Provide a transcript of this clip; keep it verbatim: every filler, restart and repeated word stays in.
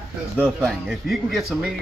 The thing. If you can get some meteor.